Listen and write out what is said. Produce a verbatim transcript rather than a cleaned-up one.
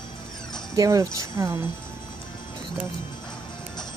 Get rid of, um, stuff.